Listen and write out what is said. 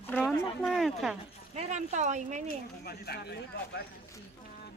ร้อนมากๆค่ะ แม่รำต่ออีกไหมนี่